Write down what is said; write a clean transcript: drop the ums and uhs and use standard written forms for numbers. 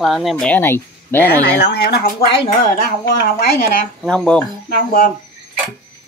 Là anh em bẻ này, bẻ này là con heo nó không có ấy nữa rồi, nó không có ấy nghe anh em. Nó không bơm. Nó không bơm.